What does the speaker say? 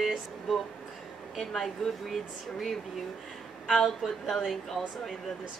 This book in my Goodreads review. I'll put the link also in the description.